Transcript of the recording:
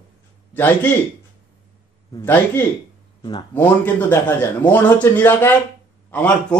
যায় কি? তাই কি? না। মন কিন্তু দেখা যায় না। মন হচ্ছে নিরাকার। আমার।